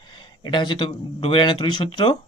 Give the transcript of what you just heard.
এটা হচ্ছে তো ডোবেরাইনার তড়িৎ সূত্র।